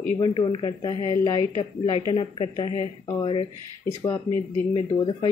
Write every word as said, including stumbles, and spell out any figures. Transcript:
Even tone करता है, light up lighten up करता है। और इसको आपने दिन में दो दफ़ा।